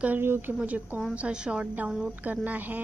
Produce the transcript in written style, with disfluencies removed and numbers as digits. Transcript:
कर रही हूँ कि मुझे कौन सा शॉर्ट डाउनलोड करना है।